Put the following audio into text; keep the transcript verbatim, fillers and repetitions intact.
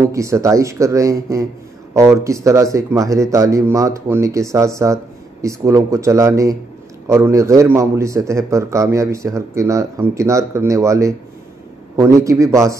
की सताइश कर रहे हैं और किस तरह से एक माहिर तालीमात होने के साथ साथ स्कूलों को चलाने और उन्हें गैर मामूली सतह पर कामयाबी से हर किनार हमकिनार करने वाले होने की भी बात।